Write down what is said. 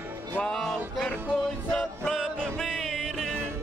Qualquer coisa para beber.